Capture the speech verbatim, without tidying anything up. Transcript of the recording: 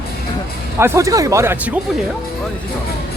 아, 솔직하게 말해. 아, 직원분이에요? 아니, 진짜.